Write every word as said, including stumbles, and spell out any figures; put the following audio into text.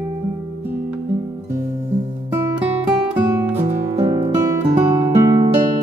(no speech)